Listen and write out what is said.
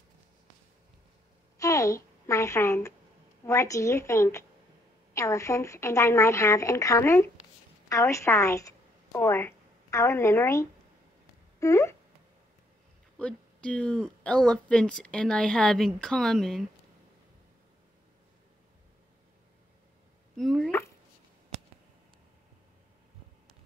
Hey, my friend. What do you think elephants and I might have in common? Our size. Or our memory? Hmm? What do elephants and I have in common? Memory?